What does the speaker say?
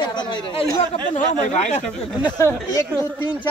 युवा कप्तान हम। 1 2 3।